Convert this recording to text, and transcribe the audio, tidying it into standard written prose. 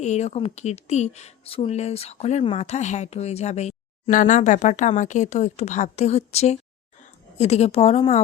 এইরকম কীর্তি শুনলে সকলের মাথা হ্যাট হয়ে যাবে। না না, ব্যাপারটা আমাকে তো একটু ভাবতে হচ্ছে। এদিকে পরমা।